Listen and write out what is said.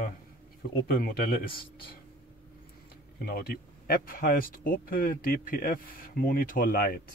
Für Opel-Modelle ist. Genau, die App heißt Opel DPF Monitor Lite.